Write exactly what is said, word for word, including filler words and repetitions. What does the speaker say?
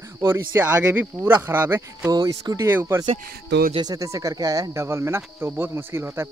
और इससे आगे भी पूरा ख़राब है। तो स्कूटी है ऊपर से, तो जैसे तैसे करके आया है डबल में ना, तो बहुत मुश्किल होता है।